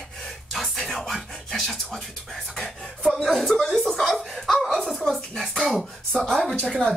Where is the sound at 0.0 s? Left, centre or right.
Centre.